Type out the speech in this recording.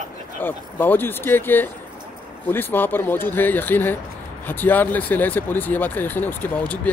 बावजूद इसके कि पुलिस वहाँ पर मौजूद है, यकीन है हथियार से लैस है पुलिस, ये बात का यकीन है, उसके बावजूद भी।